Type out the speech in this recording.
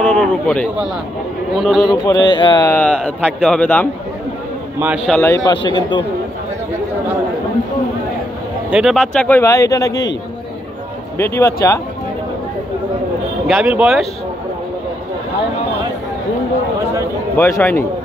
15-র উপরে, 15-র উপরে থাকতে হবে দাম। মাশাআল্লাহ। এই পাশে কিন্তু এটার বাচ্চা কই ভাই? এটা নাকি বেটি বাচ্চা? গাভীর বয়স? বয়স হয়নি।